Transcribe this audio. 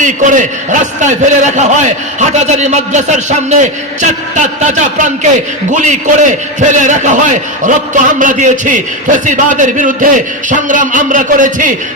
করে রাস্তায় ফেলে রাখা হয়। হাটহাজারী মাদ্রাসার সামনে চারটা তাজা প্রাণকে গুলি করে ফেলে রাখা হয়। রক্ত আমরা দিয়েছি, ফ্যাসিবাদের বিরুদ্ধে সংগ্রাম আমরা করেছি।